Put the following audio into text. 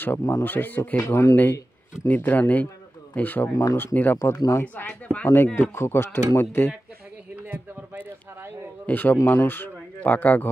সব মানুষের চোখে ঘুম নেই, নিদ্রা নেই। এইসব মানুষ নিরাপদ নয়, অনেক দুঃখ কষ্টের মধ্যে এইসব মানুষ পাকা ঘর।